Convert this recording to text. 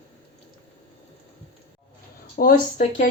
Ось таке.